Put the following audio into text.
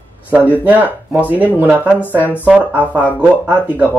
Selanjutnya, mouse ini menggunakan sensor Avago A301.